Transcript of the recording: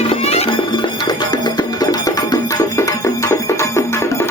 (no speech)